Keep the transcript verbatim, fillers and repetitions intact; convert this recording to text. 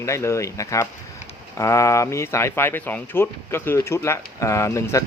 ได้เลยนะครับ มีสายไฟไป สอง ชุดก็คือชุดละหนึ่งส